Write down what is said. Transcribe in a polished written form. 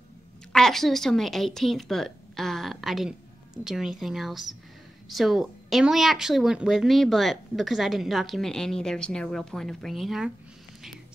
I actually was till May 18th, but I didn't do anything else. So Emily actually went with me, but because I didn't document any, there was no real point of bringing her.